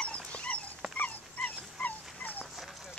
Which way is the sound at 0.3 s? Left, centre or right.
Left.